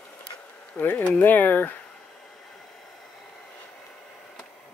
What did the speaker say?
Right in there.